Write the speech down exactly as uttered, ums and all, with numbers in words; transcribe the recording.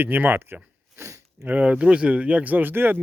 Матки. Е, Друзі, як завжди,